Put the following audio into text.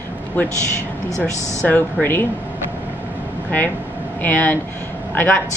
which these are so pretty. Okay, and I got